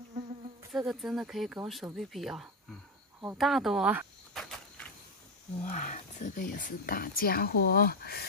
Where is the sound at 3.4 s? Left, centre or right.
Centre.